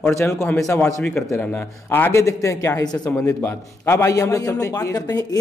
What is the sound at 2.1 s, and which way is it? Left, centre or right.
Speech, left.